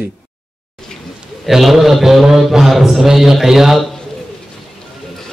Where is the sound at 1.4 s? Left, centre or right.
Centre.